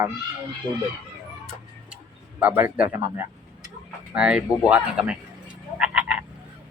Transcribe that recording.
Yung tubig. Babalik daw siya mamaya. May bubuhatin kami.